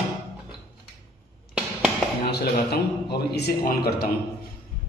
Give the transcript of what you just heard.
यहाँ से लगाता हूँ और इसे ऑन करता हूँ।